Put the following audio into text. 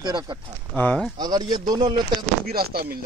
13 कट्ठा। हाँ। अगर ये दोनों लेते हैं तो भी रास्ता मिल।